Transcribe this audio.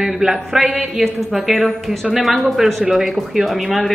El Black Friday y estos vaqueros que son de Mango, pero se los he cogido a mi madre.